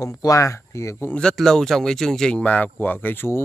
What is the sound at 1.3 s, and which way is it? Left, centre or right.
Speech, centre.